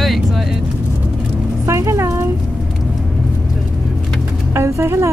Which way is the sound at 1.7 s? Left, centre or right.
Right.